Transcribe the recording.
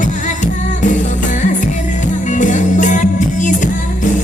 าทาอุปมาใส่เรื่องเมืองบ้านอีสาน